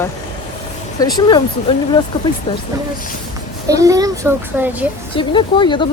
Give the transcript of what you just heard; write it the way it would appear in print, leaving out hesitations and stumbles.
Sen üşümüyor musun? Önünü biraz kapa istersen. Ellerim soğuk sadece. Cebine koy ya da.